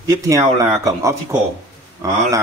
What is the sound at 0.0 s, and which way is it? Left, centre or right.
Speech, centre.